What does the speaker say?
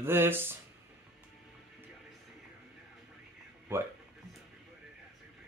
This. What?